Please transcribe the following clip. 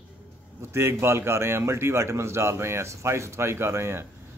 देखभाल कर रहे हैं, मल्टी विटामिन्स डाल रहे हैं, सफाई सुथराई कर रहे हैं।